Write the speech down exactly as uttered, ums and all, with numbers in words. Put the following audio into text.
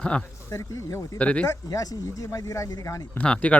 हां. तरी ती हे होती. तरी ती? फक्त ही अशी ही जी माहिती राहिलेली घाण आहे. हां, ती.